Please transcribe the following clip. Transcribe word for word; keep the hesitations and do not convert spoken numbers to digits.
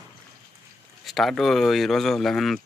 Start ఈరోజు eleven.